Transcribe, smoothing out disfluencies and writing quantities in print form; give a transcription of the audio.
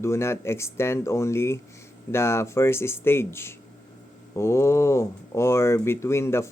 Do not extend only the first stage. Oh, or between the